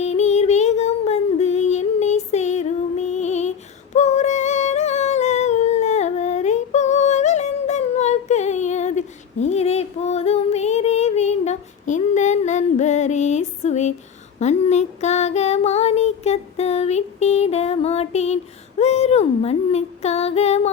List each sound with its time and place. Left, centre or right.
0.0 s music: left
3.9 s humming: left
14.3 s female singing: left